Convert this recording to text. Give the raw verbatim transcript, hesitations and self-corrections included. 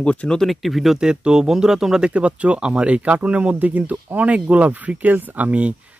করছি নতুন একটি ভিডিওতে। তো বন্ধুরা, তোমরা দেখতে পাচ্ছ আমার এই কার্টুনের মধ্যে কিন্তু অনেকগুলা ব্রিকেলস আমি।